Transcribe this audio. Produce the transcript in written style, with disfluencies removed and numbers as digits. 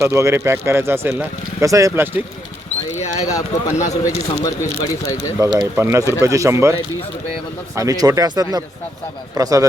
वगैरे पॅक करायचं असेल ना, कसं आहे प्लास्टिक? और ये आएगा आपको 50 रुपए की 100 पीस, बड़ी साइज है. बघा, हे 50 रुपयाचे 100. 20 रुपए मतलब सब. आणि छोटे असतात ना? सब सब. प्रसादा.